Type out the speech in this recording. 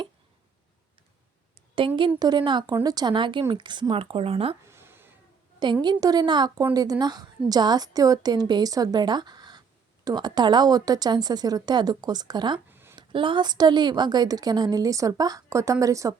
ತೆಂಗಿನ ತುರಿನ ಹಾಕ್ಕೊಂಡು ಚೆನ್ನಾಗಿ ಮಿಕ್ಸ್ ಮಾಡ್ಕೊಳ್ಳೋಣ. ತೆಂಗಿನ ತುರಿನ ಹಾಕ್ಕೊಂಡು ಇದನ್ನು ಜಾಸ್ತಿ ಹೊತ್ತೇನು ಬೇಯಿಸೋದು ಬೇಡ, ತಳ ಒತ್ತೋ ಚಾನ್ಸಸ್ ಇರುತ್ತೆ. ಅದಕ್ಕೋಸ್ಕರ ಲಾಸ್ಟಲ್ಲಿ ಇವಾಗ ಇದಕ್ಕೆ ನಾನಿಲ್ಲಿ ಸ್ವಲ್ಪ ಕೊತ್ತಂಬರಿ ಸೊಪ್ಪು.